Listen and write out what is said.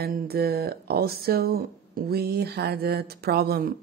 And also we had that problem.